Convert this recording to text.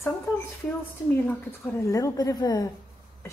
Sometimes feels to me like it's got a little bit of a